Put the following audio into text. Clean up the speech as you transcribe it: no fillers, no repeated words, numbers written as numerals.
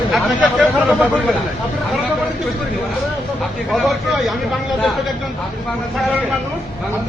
আপনাকে কেউ খারাপ ব্যবহার করবে না। অবশ্যই আমি বাংলাদেশের একজন সাধারণ মানুষ।